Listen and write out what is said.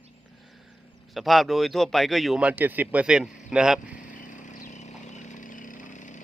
สภาพโดยทั่วไปก็อยู่ประมาณ70%นะครับ